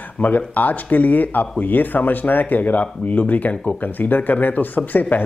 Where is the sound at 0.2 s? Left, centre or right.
Left.